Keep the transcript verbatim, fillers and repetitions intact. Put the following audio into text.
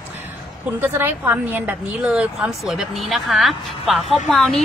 คุณก็จะได้ความเนียนแบบนี้เลย ความสวยแบบนี้นะคะ ฝาครอบวาล์วนี่